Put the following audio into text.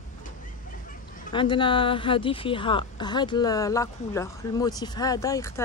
عندنا هذه فيها هاد la couleur، ال motif هذا يختلف.